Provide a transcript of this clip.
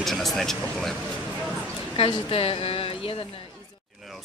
Nas neće pokolebati. Kažete, jedan iz